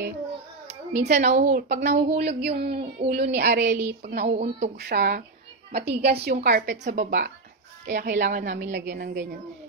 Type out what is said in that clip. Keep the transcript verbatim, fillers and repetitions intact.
Minsan, nahuhul- pag nahuhulog yung ulo ni Areli, pag nauuntog siya, matigas yung carpet sa baba. Kaya kailangan namin lagyan ng ganyan.